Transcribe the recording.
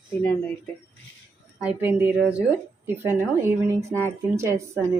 తినండి. అయితే అయిపోయింది ఈరోజు tiffin. Evening snack తిని చేస్తాను.